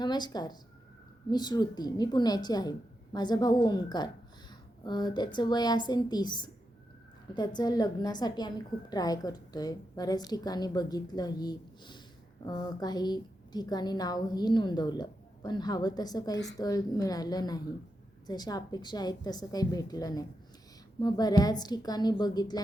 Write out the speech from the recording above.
नमस्कार, मी श्रुती, मी पुण्याची आहे. माझा भाऊ ओंकार, त्याचं वय असेल 30. त्याचं लग्नासाठी आम्ही खूप ट्राय करतो आहे. बऱ्याच ठिकाणी बघितलंही, काही ठिकाणी नावही नोंदवलं, पण हवं तसं काही स्थळ मिळालं नाही. जशा अपेक्षा आहेत तसं काही भेटलं नाही. मग बऱ्याच ठिकाणी बघितलं.